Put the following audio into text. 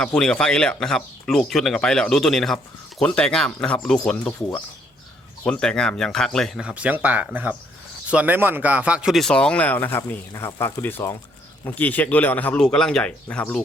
ครับผู้นี้ก็ฟักอีกแล้วนะครับลูกชุดหนึ่งก็ไปแล้วดูตัวนี้นะครับขนแตกงามนะครับ ดูขนตัวผู้อะ ขนแตกงามอย่างคักเลยนะครับ เสียงป่านะครับ ส่วนไดมอนด์ก็ฟักชุดที่สองแล้วนะครับนี่นะครับฟักชุดที่สองเมื่อกี้เช็คดูแล้วนะครับ ลูกกำลังใหญ่นะครับลูก